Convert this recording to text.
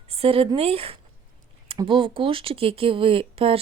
Серед них був кущик, який ви перший.